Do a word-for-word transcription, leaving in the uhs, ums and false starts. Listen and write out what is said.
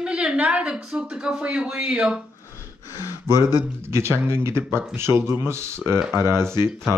Bilir nerede soktu kafayı uyuyor. Bu arada geçen gün gidip bakmış olduğumuz e, arazi, tarla.